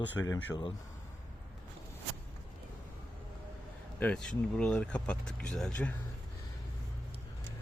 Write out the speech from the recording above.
Söylemiş olalım. Evet, şimdi buraları kapattık güzelce.